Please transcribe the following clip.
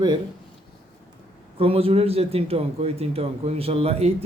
ক্রমজোড়ের যে তিনটা অঙ্ক, এই তিনটা অঙ্ক ইনশাল্লাহ এই।